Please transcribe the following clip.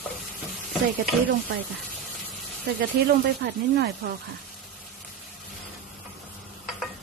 ใส่กะทิลงไปค่ะ ใส่กะทิลงไปผัดนิดหน่อยพอค่ะ